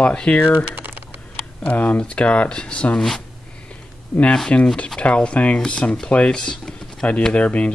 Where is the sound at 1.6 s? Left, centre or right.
Left.